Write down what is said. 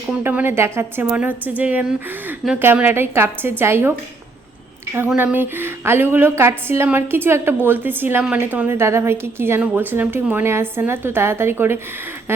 এরকমটা মানে দেখাচ্ছে, মনে হচ্ছে যে যেন ক্যামেরাটাই কাঁপছে। যাই হোক, এখন আমি আলুগুলো কাটছিলাম আর কিছু একটা বলতেছিলাম, মানে তোমাদের দাদাভাইকে কী যেন বলছিলাম ঠিক মনে আসছে না। তো তাড়াতাড়ি করে।